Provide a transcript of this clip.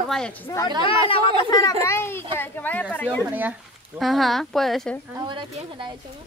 Vaya, chista. La voy a pasar a Brian que vaya para allá. Ajá, puede ser. Ahora, ¿quién se la ha hecho?